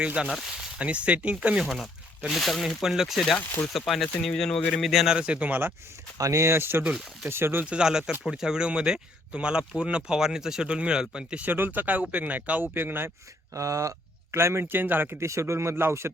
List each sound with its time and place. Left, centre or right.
0.0 s speech: centre
0.8 s speech: right
1.6 s speech: centre
4.8 s speech: centre
5.1 s speech: centre
6.1 s speech: right
6.4 s speech: right
6.8 s speech: centre
7.3 s speech: right
7.6 s speech: centre
11.5 s speech: right
13.5 s speech: right
14.3 s speech: right
15.2 s speech: right